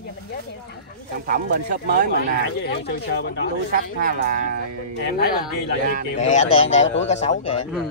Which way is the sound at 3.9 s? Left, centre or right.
Right.